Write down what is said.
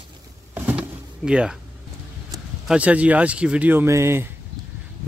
गया। अच्छा जी, आज की वीडियो में।